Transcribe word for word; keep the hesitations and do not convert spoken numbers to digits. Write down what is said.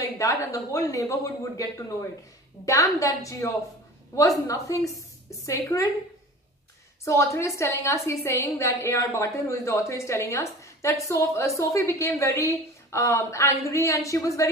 Like that and the whole neighborhood would get to know it. Damn that Geoff. Was nothing sacred? So author is telling us, he's saying that A R Barton, who is the author, is telling us that so, uh, Sophie became very um, angry and she was very